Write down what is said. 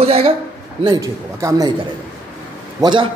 हो जाएगा? नहीं ठीक होगा, काम नहीं करेगा। वजह?